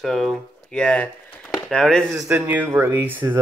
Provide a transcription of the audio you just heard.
So yeah, now this is the new releases.